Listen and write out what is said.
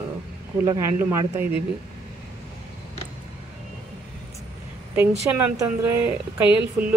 ಕೂಲಾಗಿ ಹ್ಯಾಂಡ್ಲು ಮಾಡ್ತಾಯಿದ್ದೀವಿ. ಟೆನ್ಷನ್ ಅಂತಂದರೆ ಕೈಯಲ್ಲಿ ಫುಲ್ಲು.